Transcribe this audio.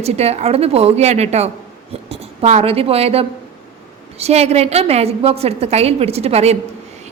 വെച്ചിട്ട് അവിടുന്ന് പോവുകയാണ് കേട്ടോ. പാർവതി പോയതും ശേഖരൻ ആ മാജിക് ബോക്സ് എടുത്ത് കയ്യിൽ പിടിച്ചിട്ട് പറയും,